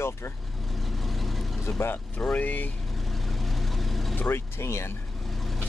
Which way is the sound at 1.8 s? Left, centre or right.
Left.